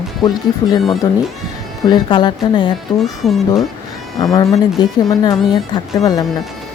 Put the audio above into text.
কলকি ফুলের মতনই ফুলের কালারটা না এত সুন্দর, আমার মানে দেখে মানে আমি আর থাকতে পারলাম না।